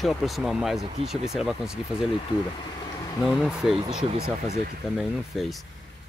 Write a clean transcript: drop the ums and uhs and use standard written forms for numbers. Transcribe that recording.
Deixa eu aproximar mais aqui, deixa eu ver se ela vai conseguir fazer a leitura. Não, não fez. Deixa eu ver se ela vai fazer aqui também, não fez.